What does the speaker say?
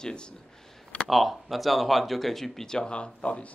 界值，哦，那这样的话你就可以去比较它到底是。